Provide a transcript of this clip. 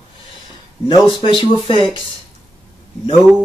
No special effects, no